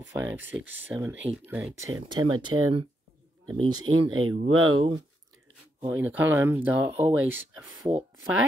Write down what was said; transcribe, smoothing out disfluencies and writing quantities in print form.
5, 6, 7, 8, 9, 10. 10 by 10. That means in a row or in a column, there are always 4, 5.